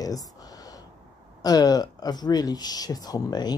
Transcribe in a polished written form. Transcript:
Have really shit on me.